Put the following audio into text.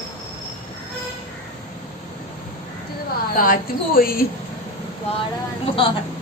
കാറ്റ് പോയി.